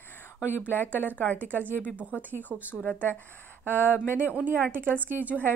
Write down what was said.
और ये black colour का आर्टिकल ये भी बहुत ही खूबसूरत है। मैंने उन्हीं आर्टिकल्स की जो है।